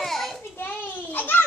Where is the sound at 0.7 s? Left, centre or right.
Left.